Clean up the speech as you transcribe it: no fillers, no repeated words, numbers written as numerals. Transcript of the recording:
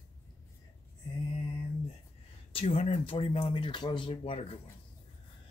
And 240 millimeter closed loop water cooler.